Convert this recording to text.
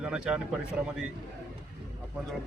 मैदानाच्या आणि परिसरामध्ये आपण जवळ.